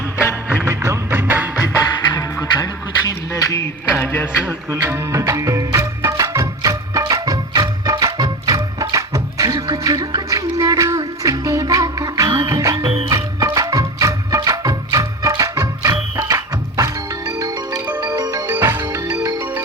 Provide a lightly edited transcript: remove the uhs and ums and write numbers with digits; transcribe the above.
తద్ధిమితం ధితం ధితం. తడుకు తడుకు చిన్నది తాజా సోకులున్నది. చురుకు చురుకు చిన్నడు చుట్టేదాకా ఆగడు.